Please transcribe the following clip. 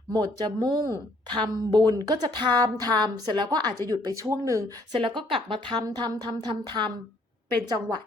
หมดจะมุ่งทำบุญก็จะทำทำเสร็จแล้วก็อาจจะหยุดไปช่วงหนึ่งเสร็จแล้วก็กลับมาทำทำทำทำทำเป็นจังหวะ